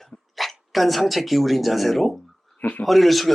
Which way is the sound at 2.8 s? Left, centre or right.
Centre.